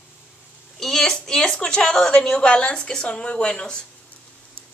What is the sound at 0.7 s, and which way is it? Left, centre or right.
A woman's voice, centre.